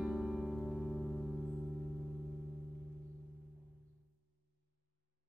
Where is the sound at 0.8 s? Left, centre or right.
Centre.